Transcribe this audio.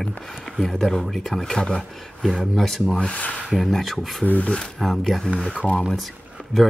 And, you know, that already kind of cover, you know, most of my, you know, natural food gathering requirements. Very